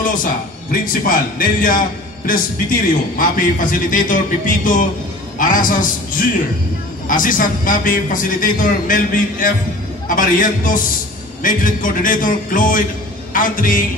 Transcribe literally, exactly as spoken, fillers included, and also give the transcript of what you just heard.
Tolosa, Principal Nelia Presbiterio, MAPEH Facilitator Pipito Arasas Junior, Assistant MAPEH Facilitator Melvin F. Abarientos, Major Coordinator Cloyd Anthony.